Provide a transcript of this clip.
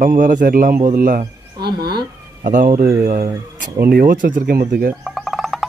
உடம்பு வேற சரியில்லாம போகுதுல்ல. ஆமா. அதான் ஒரு ஒன்று யோசிச்சு வச்சிருக்கேன் பார்த்துக்க.